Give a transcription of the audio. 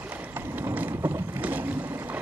(no speech)